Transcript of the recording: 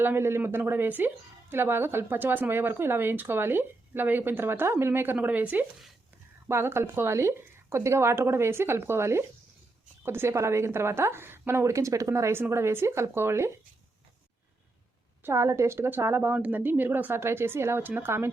అల్లం వెల్లుల్లి ముద్దను కూడా వేసి ఇలా బాగా పచ్చివాసన పోయే వరకు ఇలా వేయించుకోవాలి. ఇలా వేగిపోయిన తర్వాత మిల్ మేకర్ను కూడా వేసి బాగా కలుపుకోవాలి. కొద్దిగా వాటర్ కూడా వేసి కలుపుకోవాలి. కొద్దిసేపు అలా వేగిన తర్వాత మనం ఉడికించి పెట్టుకున్న రైస్ను కూడా వేసి కలుపుకోవాలి. చాలా టేస్ట్గా చాలా బాగుంటుందండి. మీరు కూడా ఒకసారి ట్రై చేసి ఎలా వచ్చిందో కామెంట్.